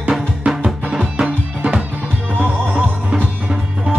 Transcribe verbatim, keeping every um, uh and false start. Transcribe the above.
연지.